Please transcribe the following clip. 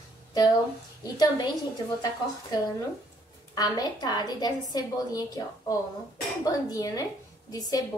Então, e também, gente, eu vou estar cortando a metade dessa cebolinha aqui, ó. Ó, uma bandinha, né? De cebola.